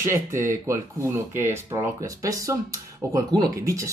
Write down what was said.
Conoscete qualcuno che sproloquia spesso o qualcuno che dice